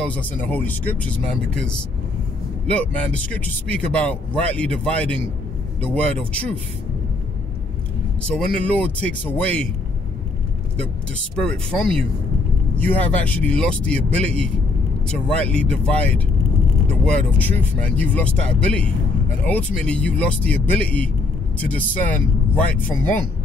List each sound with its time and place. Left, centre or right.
0.0 s speech: centre
8.3 s speech: centre
11.3 s speech: centre